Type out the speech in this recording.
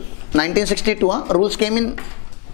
1962, rules came in.